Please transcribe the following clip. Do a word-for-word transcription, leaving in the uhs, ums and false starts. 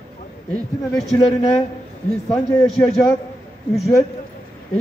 Eğitim emekçilerine insanca yaşayacak ücret.